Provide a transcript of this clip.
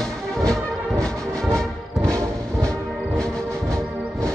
(no speech)